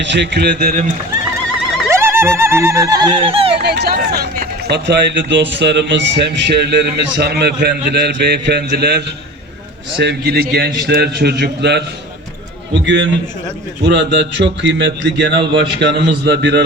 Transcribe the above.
Teşekkür ederim. Çok kıymetli Hataylı dostlarımız, hemşerilerimiz, hanımefendiler, beyefendiler, sevgili gençler, çocuklar. Bugün burada çok kıymetli genel başkanımızla bir